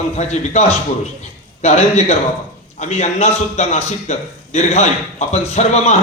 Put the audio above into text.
पंथाचे विकास पुरुष कारंजेकर बाबा, आम्ही यांना सुद्धा नाशिककर दीर्घायु आपण सर्व.